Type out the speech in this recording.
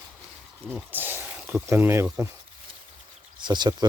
Evet, köklenmeye bakın. Saçaklar.